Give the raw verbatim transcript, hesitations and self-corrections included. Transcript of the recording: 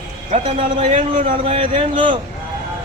గత నలభై ఏళ్ళు, నలభై ఐదేళ్ళు.